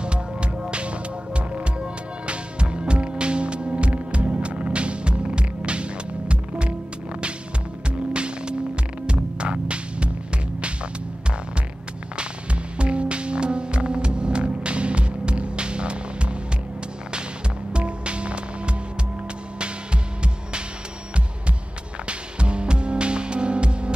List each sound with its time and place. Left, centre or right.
0.0 s music: right
0.7 s hum: right
8.1 s hum: right
9.0 s music: right
12.7 s music: right
17.7 s music: right
22.0 s music: right